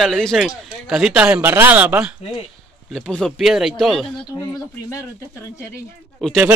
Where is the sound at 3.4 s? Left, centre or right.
Centre.